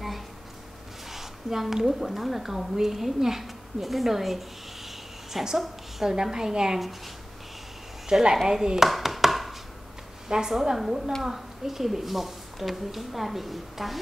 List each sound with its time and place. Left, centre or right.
1.1 s a woman's voice: centre
8.1 s a woman's voice: centre
8.5 s a sound: centre
10.2 s a woman's voice: centre